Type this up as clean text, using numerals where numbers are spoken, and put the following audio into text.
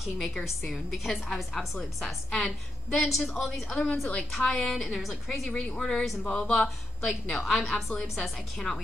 Kingmaker soon because I was absolutely obsessed. And then she has all these other ones that like tie in, and there's like crazy reading orders and blah blah blah. Like, no, I'm absolutely obsessed. I cannot wait.